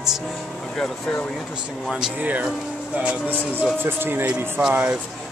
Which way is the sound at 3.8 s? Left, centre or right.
Right.